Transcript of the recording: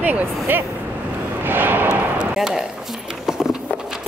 Thing was thick. Get it.